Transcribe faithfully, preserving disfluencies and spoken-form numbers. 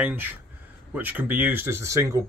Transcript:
Which can be used as the single.